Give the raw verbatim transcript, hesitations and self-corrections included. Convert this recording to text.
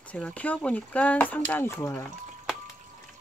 제가 키워보니까 상당히 좋아요.